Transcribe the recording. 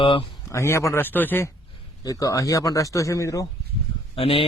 અહીંયા પણ રસ્તો છે, એક અહીંયા પણ રસ્તો છે મિત્રો. અને